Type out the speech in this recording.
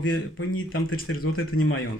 Pòni tam te 4 złote to ni mają.